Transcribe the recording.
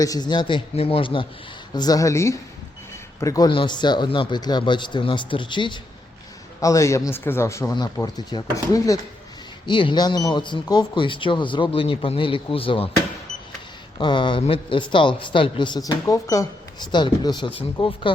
Речі, зняти не можна взагалі. Прикольно, ось ця одна петля, бачите, у нас торчить. Але я б не сказав, що вона портить якось вигляд. І глянемо оцинковку, із чого зроблені панелі кузова. Сталь плюс оцинковка, сталь плюс оцинковка.